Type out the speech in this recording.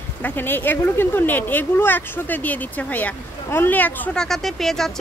দেখেন এগুলো কিন্তু নেট, এগুলো 100-তে দিয়ে দিচ্ছে ভাইয়া, অনলি 100 টাকাতে পেয়ে যাচ্ছে।